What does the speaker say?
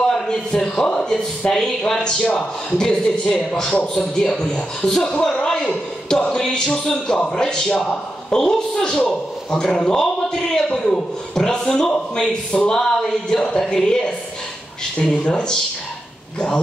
Горнице ходит старик ворча. Без детей обошелся, где бы я. Захвораю, так кличу сынка врача. Лук сажу, агронома требую. Про сынов моих слава идет окрест, что не дочка,